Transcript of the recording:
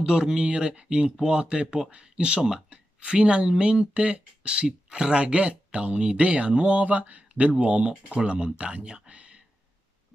Dormire in quote, insomma, finalmente si traghetta un'idea nuova dell'uomo con la montagna.